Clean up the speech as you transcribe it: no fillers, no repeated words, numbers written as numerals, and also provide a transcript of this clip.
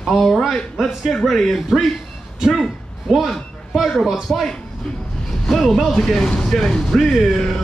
All right, let's get ready in 3, 2, 1. Fight, robots, fight! Little Melta Games is getting real.